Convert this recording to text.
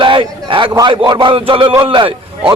নেয়, এক ভাই বর্মা অঞ্চলে লোন নেয়।